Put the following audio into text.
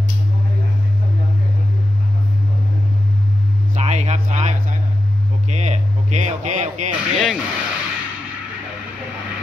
ซ้ายครับซ้าย ซ้ายหน่อย โอเคโอเคโอเคโอเคโอเค ยิง